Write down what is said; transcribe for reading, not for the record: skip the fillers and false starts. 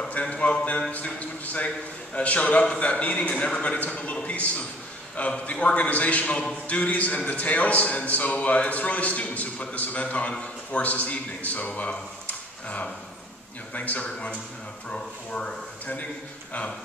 10, 12, 10 students, would you say, showed up at that meeting, and everybody took a little piece of the organizational duties and details. And so it's really students who put this event on for us this evening. So, thanks everyone for attending.